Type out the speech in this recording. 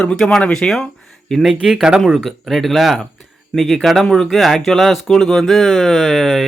ஒரு முக்கியமான விஷயம், இன்றைக்கி கடமுழுக்கு, ரைட்டுங்களா? இன்றைக்கி கடமுழுக்கு ஆக்சுவலாக ஸ்கூலுக்கு வந்து.